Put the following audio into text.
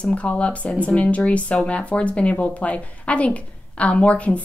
Some call-ups and some injuries, so Matt Ford's been able to play, I think, more